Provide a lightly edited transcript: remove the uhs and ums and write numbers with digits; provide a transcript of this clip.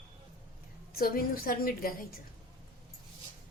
चवीनुसार मीठ घालायचं.